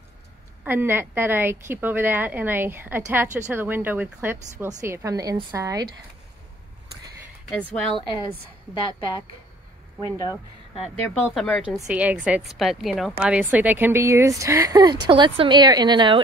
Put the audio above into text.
A net that I keep over that, and I attach it to the window with clips. We'll see it from the inside, as well as that back window. They're both emergency exits, but you know, obviously they can be used to let some air in and out.